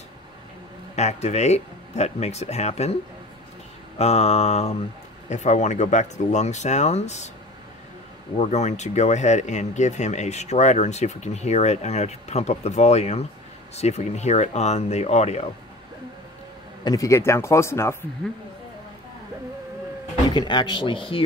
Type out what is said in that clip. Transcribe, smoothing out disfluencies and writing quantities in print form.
Activate. That makes it happen. If I want to go back to the lung sounds, we're going to go ahead and give him a stridor and see if we can hear it. I'm going to pump up the volume, see if we can hear it on the audio. And if you get down close enough, you can actually hear.